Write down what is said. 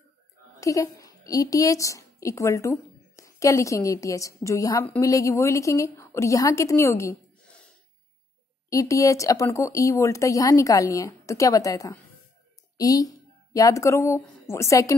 ठीक है। ETH equal to क्या लिखेंगे, ETH जो यहाँ मिलेगी वो ही लिखेंगे, और यहाँ कितनी होगी ETH, अपन को E वोल्टता यहाँ निकालनी है, तो क्या बताया था E, याद करो वो सेकंड।